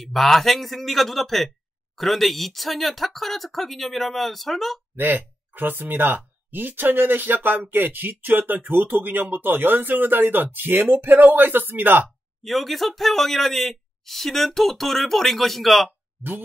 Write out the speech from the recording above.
마생 승리가 눈앞에. 그런데 2000년 타카라즈카 기념이라면 설마? 네, 그렇습니다. 2000년의 시작과 함께 G2였던 교토 기념부터 연승을 달리던 디에모 페라오가 있었습니다. 여기서 패왕이라니, 신은 토토를 버린 것인가?